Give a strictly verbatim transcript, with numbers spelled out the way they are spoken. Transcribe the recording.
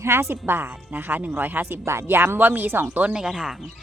ห้าสิบ บาทนะคะ หนึ่งร้อยห้าสิบ บาท ย้ำว่ามี สอง ต้นในกระถาง